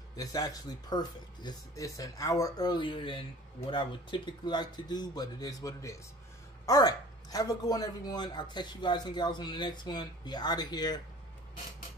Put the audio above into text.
It's actually perfect. It's an hour earlier than what I would typically like to do, but it is what it is. All right. Have a good one, everyone. I'll catch you guys and gals on the next one. We are out of here.